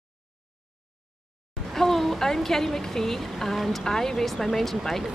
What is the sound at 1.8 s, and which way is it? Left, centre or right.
Speech, centre.